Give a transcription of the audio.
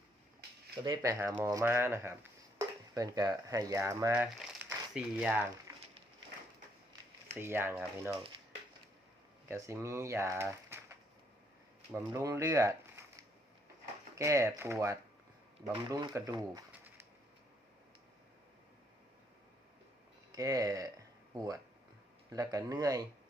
ก็ได้ไปหาหมอมานะครับ เพิ่นก็ให้ยามาสี่อย่าง สี่อย่างครับพี่น้อง ก็สิมียาบำรุงเลือด แก้ปวด บำรุงกระดูก แก้ปวด แล้วก็เหนื่อย